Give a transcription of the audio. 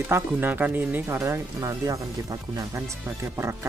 Kita gunakan ini karena nanti akan kita gunakan sebagai perekat.